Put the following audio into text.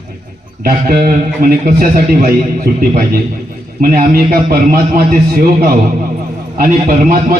Doctor म्हणे, कशासाठी बाई सुट्टी पाहिजे? म्हणे, आम्ही एका परमात्माचे सेवक आहोत आणि परमात्मा.